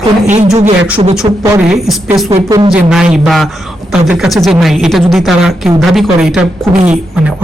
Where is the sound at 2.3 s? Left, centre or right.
Centre.